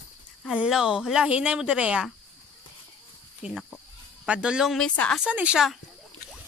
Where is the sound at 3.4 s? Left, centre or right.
Centre.